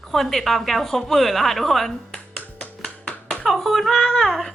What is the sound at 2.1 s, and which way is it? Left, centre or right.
Finger snapping, left.